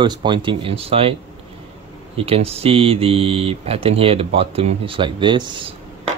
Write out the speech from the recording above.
Is pointing inside. You can see the pattern here at the bottom is like this.